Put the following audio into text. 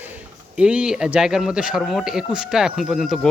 এই জায়গার মধ্যে সর্বমোট 21টা এখন পর্যন্ত।